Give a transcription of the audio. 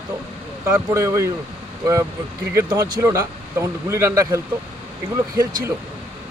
তারপরে ওই ক্রিকেট তখন ছিল না, তখন গুলি ডান্ডা খেলতো, এগুলো খেলছিল।